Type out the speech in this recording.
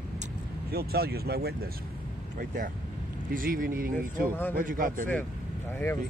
He'll tell you, he's my witness. Right there. He's even eating meat too. What you got there? I have.